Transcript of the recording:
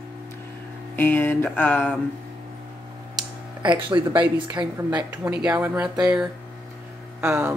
And actually the babies came from that 20 gallon right there.